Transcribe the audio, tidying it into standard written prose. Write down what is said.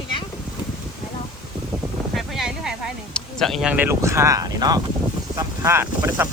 หยัง ให้พ่อใหญ่หรือให้ไผนี่? จักอีหยังเด้ลูกค้านี่เนาะ สัมภาษณ์ก็บ่ได้สัม